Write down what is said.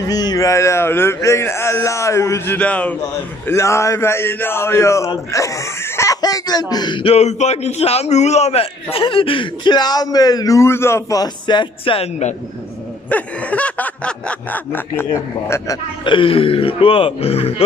Right now. They're playing live, you know. Live, you know, yo. England. Yo, fucking klamme luder, mand. Klamme luder for satan, mand. Look at him, man. What?